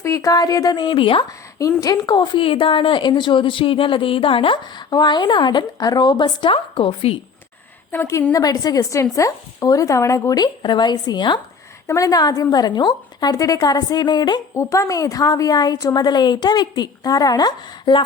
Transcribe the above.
സ്വീകാര്യത നേടിയ Indian coffee ഏതാണ് എന്ന് ചോദിച്ചു കഴിഞ്ഞാൽ അത് ഏതാണ്? വയനാടൻ റോബസ്റ്റ കോഫി. നമുക്ക് ഇന്ന് പഠിച്ച ക്വസ്റ്റ്യൻസ് ഒരു തവണ കൂടി റിവൈസ് ചെയ്യാം. നമ്മളിന്ന് ആദ്യം പറഞ്ഞു, അടുത്തിടെ കരസേനയുടെ ഉപമേധാവിയായി ചുമതലയേറ്റ വ്യക്തി ആരാണ്?